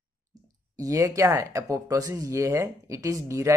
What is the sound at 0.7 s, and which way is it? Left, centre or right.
Speech, right.